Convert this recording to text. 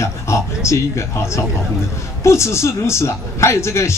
啊，这一个啊，超跑风的，不只是如此啊，还有这个。